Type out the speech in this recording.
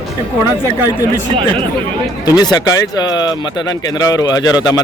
ते कोणाचं काय ते मी सिद्ध. तुम्ही सकाळीच मतदान केंद्रावर हजर होता.